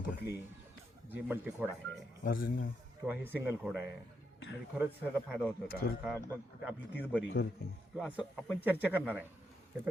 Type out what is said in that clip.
कुठली जी मल्टीखोड आहे किंवा ही सिंगल खोड आहे, म्हणजे खरंच त्याचा फायदा होतो का, का मग आपली तीच बरी किंवा असं आपण चर्चा करणार आहे. त्याचा.